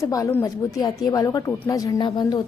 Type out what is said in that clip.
बालों में मजबूती आती है, बालों का टूटना झड़ना बंद होता।